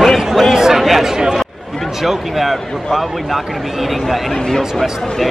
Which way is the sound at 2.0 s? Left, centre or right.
Centre.